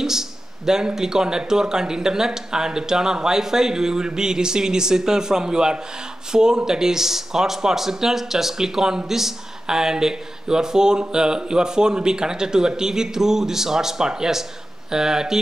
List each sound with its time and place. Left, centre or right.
0.0 s speech: centre